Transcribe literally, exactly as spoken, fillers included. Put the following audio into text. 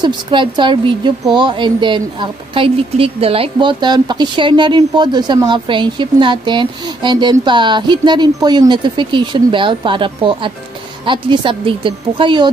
Subscribe to our video po and then uh, kindly click the like button. Paki-share na rin po doon sa mga friendship natin and then pa-hit na rin po yung notification bell para po at at least updated po kayo.